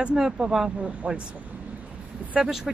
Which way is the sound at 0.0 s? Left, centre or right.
Centre.